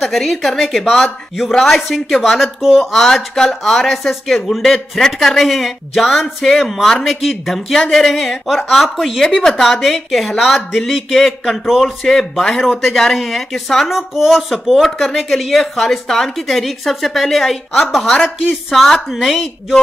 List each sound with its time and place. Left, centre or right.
0.0 s speech: centre
2.9 s speech: centre